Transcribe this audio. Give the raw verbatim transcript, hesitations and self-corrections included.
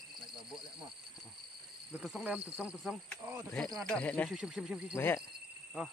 Tesong lem, tesong, tesong. Oh, tesong tengah ada. Sim sim sim sim sim. Baik.